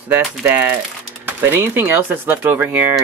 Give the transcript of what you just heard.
So that's that. But anything else that's left over here